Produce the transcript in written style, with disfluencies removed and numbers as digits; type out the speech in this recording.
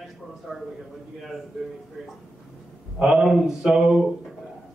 Next one, start with, what did you get out of the booting experience? So.